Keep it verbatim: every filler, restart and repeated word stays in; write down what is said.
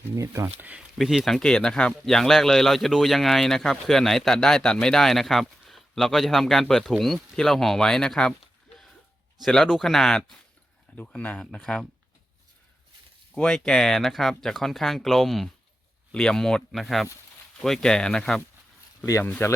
มีดก่อน วิธีสังเกตนะครับ อย่างแรกเลยเราจะดูยังไงนะครับ เครือไหนตัดได้ตัดไม่ได้นะครับ เราก็จะทำการเปิดถุงที่เราห่อไว้นะครับ เสร็จแล้วดูขนาด ดูขนาดนะครับ กล้วยแก่นะครับ จะค่อนข้างกลม เหลี่ยมหมดนะครับ กล้วยแก่นะครับ เหลี่ยมจะ